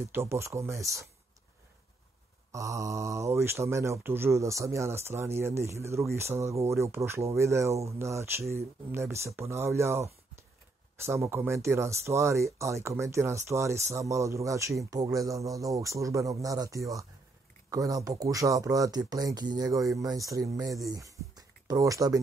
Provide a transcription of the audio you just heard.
Topovsko meso. A ovi šta mene optužuju da sam ja na strani jednih ili drugih, sam odgovorio u prošlom videu, znači ne bi se ponavljao, samo komentiram stvari, ali komentiram stvari sa malo drugačijim pogledom od ovog službenog narativa koje nam pokušava prodati Plenki i njegovi mainstream mediji. Prvo šta bi